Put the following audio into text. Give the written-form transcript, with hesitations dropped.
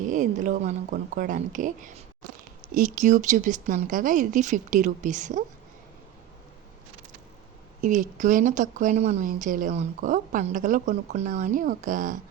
ఇందులో మనం కొనుక్కోవడానికి. ఈ క్యూబ్ చూపిస్తున్నాను కదా, ఇది 50 రూపీస్. ఇవి ఎక్కువైనా తక్కువైనా మనం ఏం చేయలేము అనుకో, పండగలో కొనుక్కున్నామని ఒక.